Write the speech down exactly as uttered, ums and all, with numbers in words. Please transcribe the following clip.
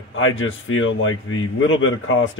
I just feel like the little bit of cost